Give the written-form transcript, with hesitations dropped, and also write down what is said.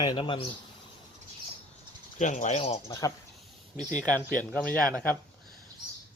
ให้น้ำมัน เครื่องไหลออกนะครับ วิธีการเปลี่ยนก็ไม่ยากนะครับ